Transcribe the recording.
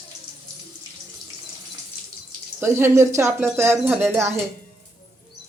तर ह्या मिरच्या आपल्या तयार झालेल्या आहे.